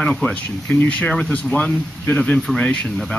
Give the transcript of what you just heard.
Final question. Can you share with us one bit of information about